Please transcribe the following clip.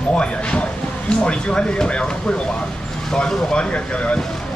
我係人，我哋照喺你又有杯500，來杯500呢個又有。